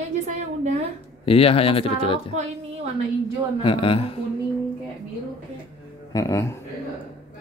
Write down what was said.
Aja sayang udah. Iya, yang kecil-kecil aja. Kok ini warna hijau, warna kuning, kayak biru kayak. Heeh.